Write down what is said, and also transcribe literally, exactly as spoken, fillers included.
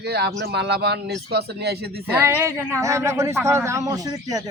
আপনি মালামাল নিজ খরচে নিয়ে এসে দিছেন? হ্যাঁ, এই যে না। হ্যাঁ, আমরা কোন খরচ আমার মসজিদে।